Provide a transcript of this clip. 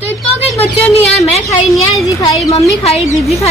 तो इतो के बच्चों नहीं आए, मैं खाई, नहीं आई जी खाई, मम्मी खाई, दीदी खाई।